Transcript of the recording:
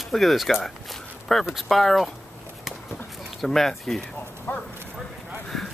Look at this guy. Perfect spiral. Mr. Matthew.